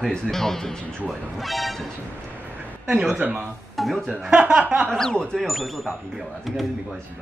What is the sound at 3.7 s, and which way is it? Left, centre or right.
Speech, centre.